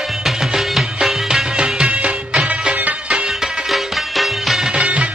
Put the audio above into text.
(no speech)